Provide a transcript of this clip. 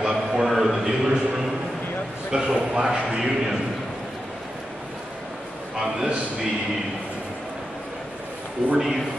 Left corner of the dealer's room, special flash reunion. On this, the 40.